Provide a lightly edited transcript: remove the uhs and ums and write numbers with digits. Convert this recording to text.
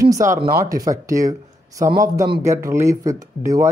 Are not effective. Some of them get relief with device.